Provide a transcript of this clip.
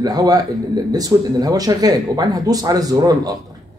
الهواء الأسود ان الهواء شغال، وبعدين هتدوس على الزرار الأخضر.